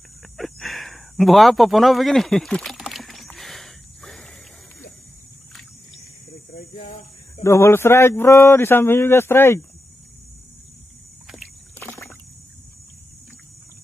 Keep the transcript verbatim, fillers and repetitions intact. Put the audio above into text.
Bawa apa pohon apa begini? Double strike bro, di samping juga strike.